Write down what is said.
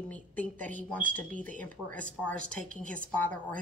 think that he wants to be the emperor as far as taking his father or